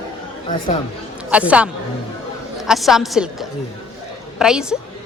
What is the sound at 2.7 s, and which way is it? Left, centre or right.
A woman's voice, centre.